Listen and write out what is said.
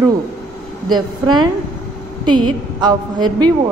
True. The front teeth of herbivores.